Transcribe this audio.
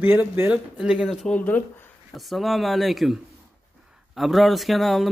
Berib berib iligini to'ldirib. Assalomu alaykum. Abror kanalini.